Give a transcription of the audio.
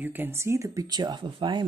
You can see the picture of a fireman.